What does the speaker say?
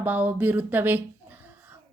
ಪ್ರಭಾವ ಬೀರುತ್ತವೆ.